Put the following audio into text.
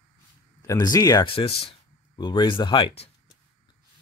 And the Z-axis will raise the height.